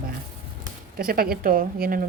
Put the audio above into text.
Kasi pag ito, ginanon.